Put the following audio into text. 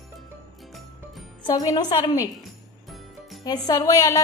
चवीनुसार मीठ. हे सर्व याला.